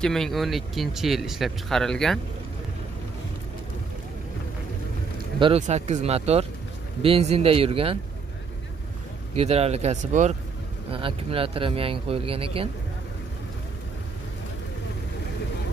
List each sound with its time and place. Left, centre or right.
0.0 s speech: centre
5.4 s speech: right
9.3 s speech: right